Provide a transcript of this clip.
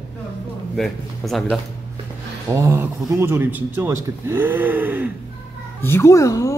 네, 감사합니다. 와, 고등어 조림 진짜 맛있겠다. 이거야.